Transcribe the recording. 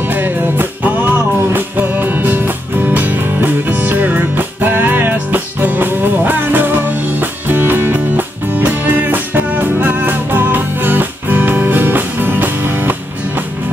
Ever on it goes, through the circle, past the slow. I know you can't stop, I wonder.